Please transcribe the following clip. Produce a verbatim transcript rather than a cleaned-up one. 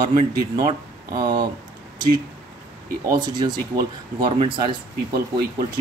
Government did not treat all citizens equal. Government सारे people को equal.